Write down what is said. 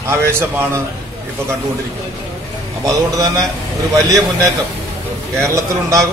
ആവേശമാണ് ഇപ്പോൾ കണ്ടുകൊണ്ടിരിക്കുന്നത്. അപ്പോൾ അതുകൊണ്ട് തന്നെ ഒരു വലിയ മുന്നേറ്റം കേരളത്തിലുണ്ടാകും.